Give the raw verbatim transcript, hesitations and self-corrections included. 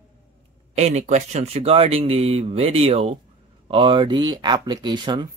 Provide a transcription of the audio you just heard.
Any questions regarding the video or the application?